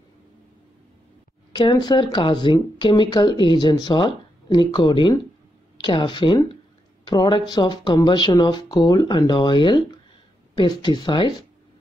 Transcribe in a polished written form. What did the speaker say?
Cancer causing chemical agents are nicotine, caffeine, products of combustion of coal and oil, pesticides.